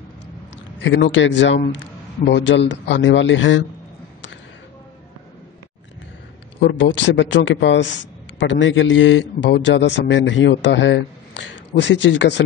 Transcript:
इग्नू के एग्ज़ाम बहुत जल्द आने वाले हैं और बहुत से बच्चों के पास पढ़ने के लिए बहुत ज़्यादा समय नहीं होता है। उसी चीज़ का।